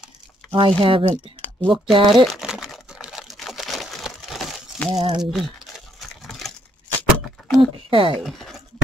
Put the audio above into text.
I haven't looked at it. And, okay.